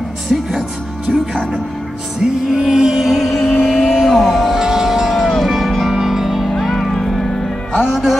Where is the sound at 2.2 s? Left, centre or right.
Centre.